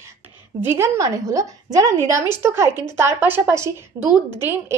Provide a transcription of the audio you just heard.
Vegan মানে হলো যারা নিরামিষ তো খায়, কিন্তু তার পাশাপাশি দুধ, ডিম।